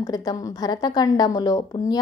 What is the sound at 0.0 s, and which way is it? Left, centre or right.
A woman's voice, centre.